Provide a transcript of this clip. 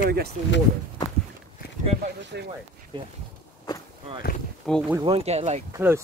Gonna get some more though. You going back the same way? Yeah. Alright. But we won't get like close.